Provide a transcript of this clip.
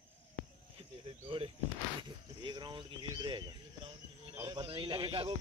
एक राउंड की भीड़ रहेगा और पता नहीं लगेगा।